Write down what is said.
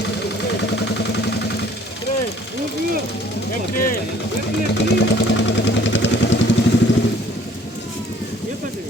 30, 31.